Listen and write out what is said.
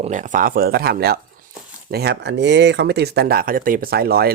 เนี่ยฝาเฝอก็ทำแล้ว นะครับ อันนี้เขาไม่ตี standard เขาจะตีเป็นไซส์100